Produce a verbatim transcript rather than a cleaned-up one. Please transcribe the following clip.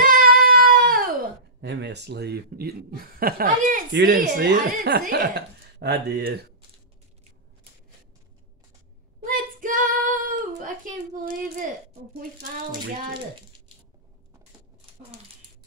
No! M S sleeve. You, I didn't see you didn't it. See it? I didn't see it. I did. Let's go! I can't believe it. We finally got it.